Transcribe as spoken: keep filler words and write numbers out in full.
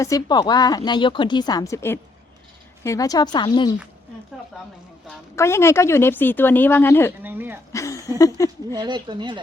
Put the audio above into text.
กระซิบบอกว่านายกคนที่ สามสิบเอ็ด เห็นว่าชอบ สามสิบเอ็ด ชอบสามหนึ่งหนึ่งสาม ก็ยังไงก็อยู่ในสี่ตัวนี้ว่างั้นเถอะ ในเนี้ย เนี่ยเลขตัวนี้แหละ.